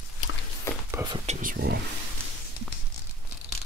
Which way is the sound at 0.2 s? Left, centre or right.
Left.